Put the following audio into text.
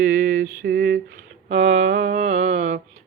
এসে।